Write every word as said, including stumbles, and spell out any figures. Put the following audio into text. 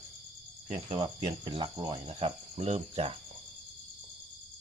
เพียงแต่ว่าเปลี่ยนเป็นหลักร้อยนะครับ เริ่มจาก